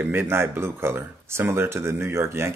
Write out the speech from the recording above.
Midnight blue color, similar to the New York Yankees.